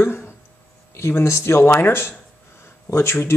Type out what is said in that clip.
Even the steel liners, which